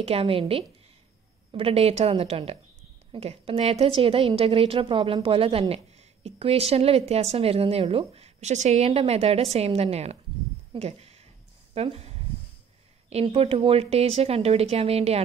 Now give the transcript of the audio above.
വേണ്ടി ഇവിടെ ഡേറ്റ തന്നിട്ടുണ്ട്. ഓക്കെ, അപ്പം നേരത്തെ ചെയ്ത ഇൻ്റഗ്രേറ്റർ പ്രോബ്ലം പോലെ തന്നെ ഇക്വേഷനിൽ വ്യത്യാസം വരുന്നതേ ഉള്ളൂ, പക്ഷെ ചെയ്യേണ്ട മെത്തേഡ് സെയിം തന്നെയാണ്. ഓക്കെ, അപ്പം ഇൻപുട്ട് വോൾട്ടേജ് കണ്ടുപിടിക്കാൻ വേണ്ടിയാണ്.